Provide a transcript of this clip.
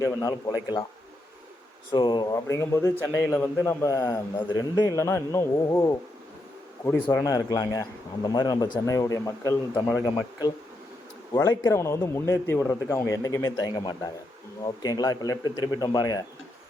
வேணாலும் பொழைக்கலாம். ஸோ அப்படிங்கும்போது சென்னையில் வந்து நம்ம அது ரெண்டும் இல்லைன்னா இன்னும் ஓஹோ கோடீஸ்வரனாக இருக்கலாங்க. அந்த மாதிரி நம்ம சென்னையுடைய மக்கள், தமிழக மக்கள் உழைக்கிறவனை வந்து முன்னேற்றி விடுறதுக்கு அவங்க என்றைக்குமே தயங்க மாட்டாங்க. ஓகேங்களா? இப்போ லெஃப்ட்டு திரும்பிட்டோம் பாருங்கள்.